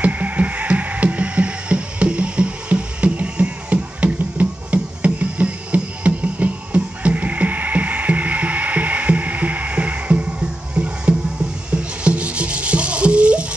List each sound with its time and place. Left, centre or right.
0.0 s music: right